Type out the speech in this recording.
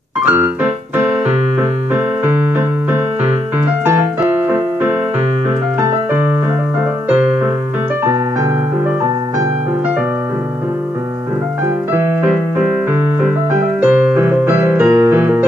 (no speech)